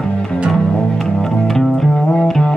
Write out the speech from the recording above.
(no speech)